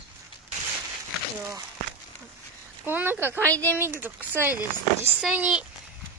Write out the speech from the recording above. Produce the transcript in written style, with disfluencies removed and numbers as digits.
この中嗅いでみると臭いです。実際に。